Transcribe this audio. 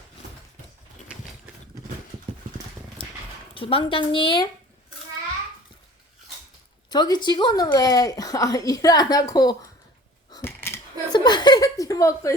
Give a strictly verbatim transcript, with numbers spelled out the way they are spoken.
주방장님? 네. 저기 직원은 왜 일 안 하고 스파게티 먹고.